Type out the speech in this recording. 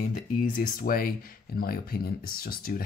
The easiest way, in my opinion, is just do the